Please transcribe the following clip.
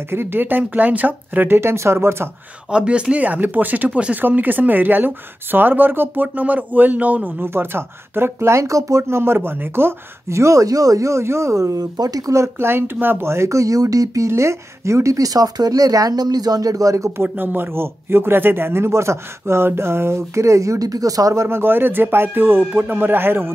भन्दाखेरि day time client छ र day time server छ। अभियसली हामीले process to process कम्युनिकेसनमा हेरिहाल्यौँ, सर्भरको port number well known हुनुपर्छ, तर क्लाइन्टको पोर्ट नम्बर भनेको यो पर्टिकुलर क्लाइन्टमा भएको युडिपी सफ्टवेयरले ऱ्यान्डमली जनरेट गरेको पोर्ट नम्बर हो। यो कुरा चाहिँ ध्यान दिनुपर्छ। के अरे, युडिपीको सर्भरमा गएर जे पाए त्यो पोर्ट नम्बर राखेर।